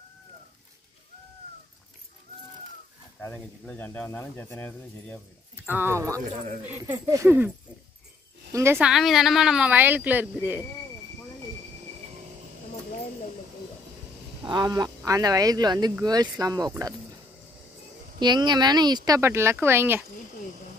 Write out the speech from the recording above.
அக்கா தங்கச்சிக்குள்ள சண்டை வந்தாலும் செத்த நேரத்தில் சரியா போயிடும். ஆமாம், இந்த சாமி தானம்மா நம்ம வயலுக்குள்ள இருக்குது. ஆமாம், அந்த வயலுக்குள்ள வந்து கேர்ள்ஸ்லாம் போகக்கூடாது. எங்கே வேணும் இஷ்டப்பட்ட லக்கு வைங்க.